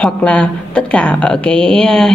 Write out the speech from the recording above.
Hoặc là tất cả ở cái.